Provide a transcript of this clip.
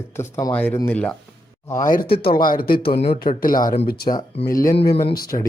വ്യത്യസ്തമായിരുന്നില്ല. 1998-ൽ ആരംഭിച്ച million women study.